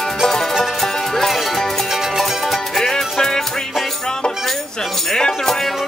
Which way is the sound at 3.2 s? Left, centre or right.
Centre.